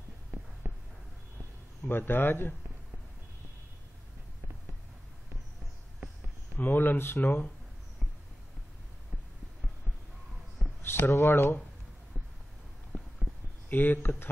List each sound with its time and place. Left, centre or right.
0.3 s a sound: right
1.9 s speech: left
6.6 s speech: left
10.8 s speech: left
12.9 s a sound: left
13.7 s speech: left